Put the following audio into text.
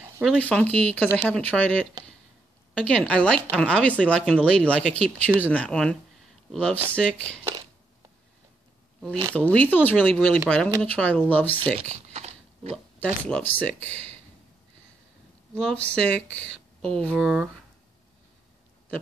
Really funky because I haven't tried it. Again, I'm obviously liking the Ladylike. I keep choosing that one. Lovesick. Lethal. Lethal is really, really bright. I'm going to try Lovesick. That's Lovesick. Lovesick over the